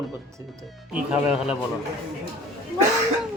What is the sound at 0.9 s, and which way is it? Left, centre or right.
Speech, centre.